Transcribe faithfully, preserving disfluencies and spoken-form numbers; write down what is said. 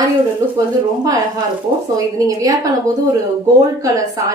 சாரியோட லுக் வந்து ரொம்ப அழகா இருக்கும். ஸோ இது நீங்க வியர் பண்ணும்போது ஒரு கோல்ட் கலர் sorry.